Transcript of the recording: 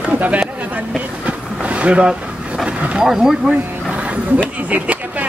T'avais l'air à t'allumer. Moi, oui. Oui, j'étais capable.